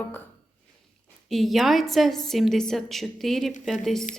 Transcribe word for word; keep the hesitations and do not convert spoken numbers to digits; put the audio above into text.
І яйця сімдесят чотири п'ятдесят.